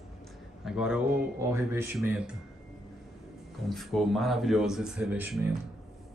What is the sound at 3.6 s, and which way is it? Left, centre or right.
Speech, centre.